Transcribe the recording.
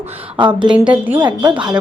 Blender দিয়েও একবার ভালো।